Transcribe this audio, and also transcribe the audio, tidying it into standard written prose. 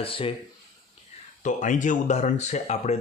છે. તો અહીં જે ઉદાહરણ છે, આપણે.